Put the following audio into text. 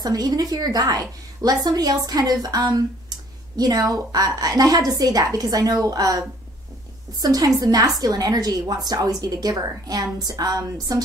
Somebody, even if you're a guy, let somebody else kind of, you know, and I had to say that because I know sometimes the masculine energy wants to always be the giver, and sometimes